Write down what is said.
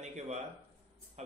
के बाद।